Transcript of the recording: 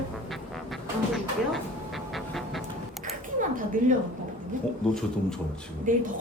감춰줄게요. 크기만 다 늘려놓은 거거든요. 어, 너 저 너무 좋아요 지금. 내일 더.